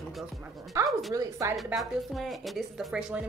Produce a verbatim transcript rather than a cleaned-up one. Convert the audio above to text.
Goes with my room. I was really excited about this one, and this is the fresh linen.